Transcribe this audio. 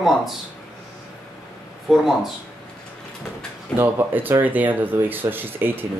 Months. 4 months. No, but it's already the end of the week, so she's 18.